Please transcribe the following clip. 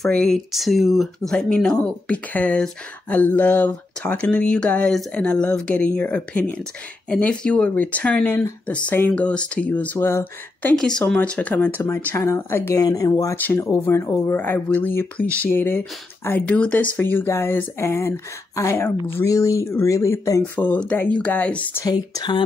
Afraid to let me know, because I love talking to you guys and I love getting your opinions. And if you are returning, the same goes to you as well. Thank you so much for coming to my channel again and watching over and over. I really appreciate it. I do this for you guys, and I am really, really thankful that you guys take time